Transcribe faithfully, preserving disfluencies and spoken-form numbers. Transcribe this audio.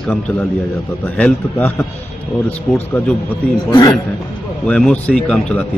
काम चला लिया जाता था। हेल्थ का और स्पोर्ट्स का जो बहुत ही इम्पोर्टेंट है वो एमओ से ही काम चलाती।